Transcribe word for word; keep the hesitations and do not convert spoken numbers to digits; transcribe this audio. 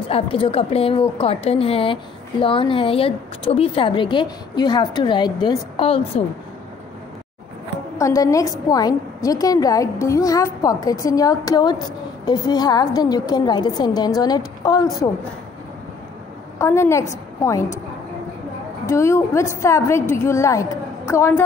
आपके जो कपड़े हैं वो cotton है, lawn है या जो भी fabric है, you have to write this also. On the next point, you can write, do you have pockets in your clothes? If you have, then you can write a sentence on it also. On the next point, do you which fabric do you like? कौन सा?